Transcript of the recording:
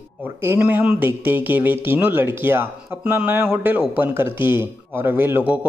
और एंड में हम देखते हैं कि वे तीनों लड़कियां अपना नया होटल ओपन करती है और वे लोगों को।